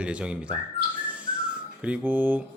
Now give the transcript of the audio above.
예정입니다. 그리고